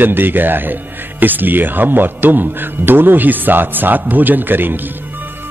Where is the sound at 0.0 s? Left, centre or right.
Right.